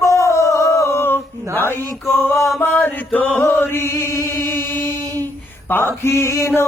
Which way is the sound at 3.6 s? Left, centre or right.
Left.